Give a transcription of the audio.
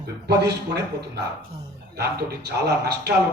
విప్పదీసుకునే పోతున్నారు. దాంతో చాలా నష్టాలు.